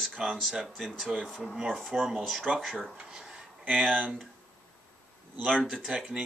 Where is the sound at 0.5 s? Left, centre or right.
Centre.